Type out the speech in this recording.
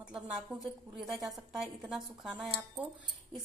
मतलब नाखून से कुरेदा जा सकता है, इतना सुखाना है आपको। इस।